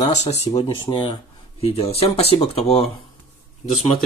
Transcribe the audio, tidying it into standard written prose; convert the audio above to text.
Наше сегодняшнее видео. Всем спасибо, кто досмотрел.